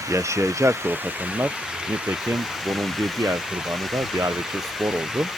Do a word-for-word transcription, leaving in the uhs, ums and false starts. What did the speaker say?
Yaşayacaktı o takımlar. Nitekim bunun bir diğer kurbanı da Diyarbakırspor oldu.